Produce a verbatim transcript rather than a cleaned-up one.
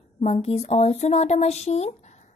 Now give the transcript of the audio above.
Monkey is also not a machine.